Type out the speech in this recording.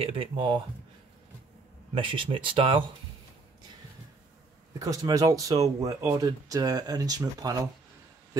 It a bit more Messerschmitt style. The customer has also ordered an instrument panel.